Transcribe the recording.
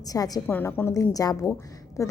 ইচ্ছা আছে কোনো না কোনো দিন যাব। তো।